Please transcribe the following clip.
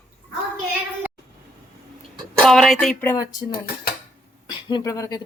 Power అయితే ఇప్పుడే వచ్చిందండి. ఇప్పటి వరకు అయితే.